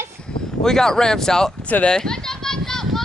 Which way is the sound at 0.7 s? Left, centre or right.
Centre.